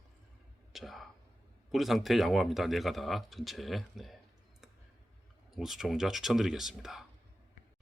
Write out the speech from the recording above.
자, 뿌리 상태 양호합니다. 네 가닥 전체. 네. 우수종자 추천드리겠습니다.